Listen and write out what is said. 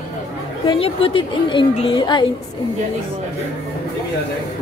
Can you put it in English? Ah, in English.